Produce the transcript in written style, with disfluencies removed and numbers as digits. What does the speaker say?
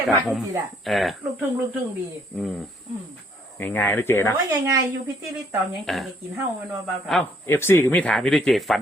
ครับผม มักสิแหละ เออ ลูกทุ่งลูกทุ่งดี อืม อืม ง่ายๆนะเจนะ โอ้ยง่ายๆอยู่พิธีรีตองหยังกินก็กินเฮามันว่าเบา เอ้า FC ก็มีถามอยู่ด้วยเจฝัน